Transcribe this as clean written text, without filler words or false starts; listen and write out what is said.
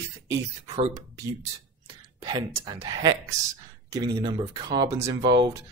Eth, prop, but, pent, and hex, giving you the number of carbons involved.